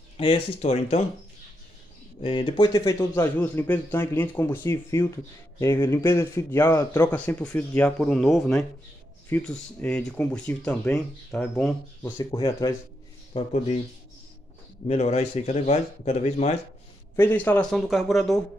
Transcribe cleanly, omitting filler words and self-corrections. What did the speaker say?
É essa história. Então, depois de ter feito todos os ajustes, limpeza do tanque, linha de combustível, filtro, limpeza do filtro de ar, troca sempre o filtro de ar por um novo, né? Filtros de combustível também, tá? É bom você correr atrás para poder melhorar isso aí cada vez mais. Fez a instalação do carburador.